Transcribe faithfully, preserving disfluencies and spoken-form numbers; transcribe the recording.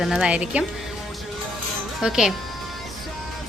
തരുന്നതായിരിക്കും. ഓക്കെ.